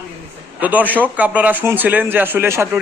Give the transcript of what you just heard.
তো দর্শক, আপনারা শুনছিলেন যে আসলে সাটুরিয়া।